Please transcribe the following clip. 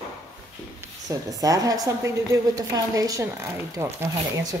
So does that have something to do with the foundation? I don't know how to answer.